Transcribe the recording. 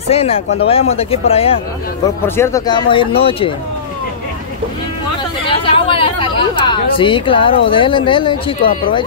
Cena, cuando vayamos de aquí para allá. Por cierto que vamos a ir noche. Se me hace agua la saliva. Sí, claro, denle, denle, chicos, aprovechen.